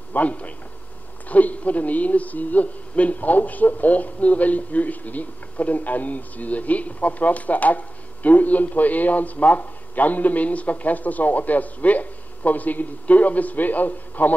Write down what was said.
Vandring. Krig på den ene side, men også ordnet religiøst liv på den anden side. Helt fra første akt, døden på ærens magt, gamle mennesker kaster sig over deres sværd, for hvis ikke de dør ved sværdet, kommer